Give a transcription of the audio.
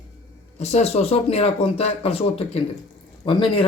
ಅಷ್ಟೇ ಸ್ವಲ್ಪ ಸ್ವಲ್ಪ ನೀರು ಹಾಕೊಂತ ಕಲ್ಸ್ಕೊತ ಹೊಕ್ಕೇನಿ ರೀ. ಒಮ್ಮೆ ನೀರು.